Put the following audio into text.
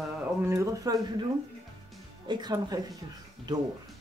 Om een uur of 7 doen. Ik ga nog eventjes door.